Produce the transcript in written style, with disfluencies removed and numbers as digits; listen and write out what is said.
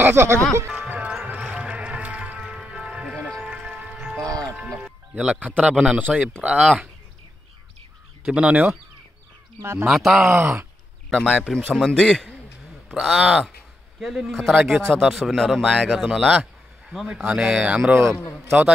यसलाई खतरा बनाउनुहोस् है पुरा। के बनाउने हो? माता। पुरा माया प्रेम सम्बन्धी पुरा खतरा गीत छ दर्शकहरू, माया गरिदिनु होला। अनि हाम्रो चौतारी।